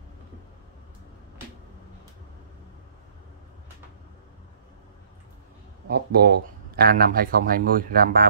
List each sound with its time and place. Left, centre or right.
5.9 s speech: right